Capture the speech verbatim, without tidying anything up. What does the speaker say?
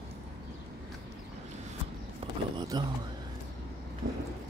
Похолодало.